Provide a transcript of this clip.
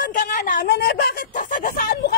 Ka nga namin eh, bakit sasagasaan mo?